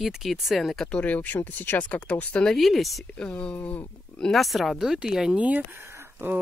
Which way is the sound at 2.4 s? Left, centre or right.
Centre.